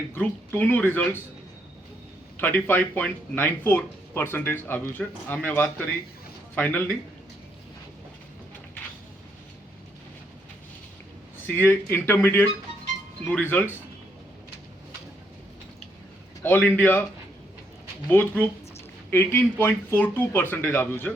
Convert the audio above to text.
Group ટુનું result 35.94 percentage આવ્યું છે. આ મેં વાત કરી ફાઇનલની. CA ઇન્ટરમીડિયેટનું result all India both group 18.42 percentage આવ્યું છે.